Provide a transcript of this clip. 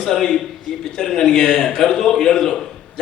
Sir ಈ picture ನನಗೆ ಕರೆದು ಹೇಳಿದ್ರು.